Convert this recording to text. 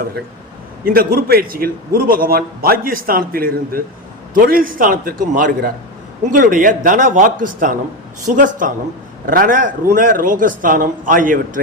இந்த குரு பயிற்சியில் குரு பகவான் பாக்கியஸ்தானத்திலிருந்து தொழில் ஸ்தானத்திற்கு மாறுகிறார். உங்களுடைய தன வாக்குஸ்தானம், சுகஸ்தானம், ரண ருண ரோகஸ்தானம் ஆகியவற்றை